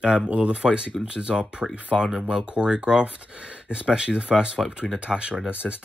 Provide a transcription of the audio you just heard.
Although the fight sequences are pretty fun and well choreographed, especially the first fight between Natasha and her sister.